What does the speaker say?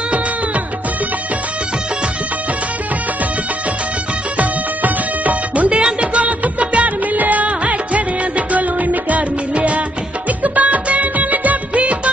منڈیاں دے کولوں سکا پیار ملیا ہے، چھڑیاں دے کولوں انکار ملیا۔ اک بابے نال جپھی۔